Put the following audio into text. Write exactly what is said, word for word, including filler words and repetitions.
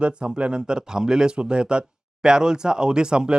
संपल्यानंतर थांबलेले सुद्धा येतात. पॅरोलचा अवधी संपल्या.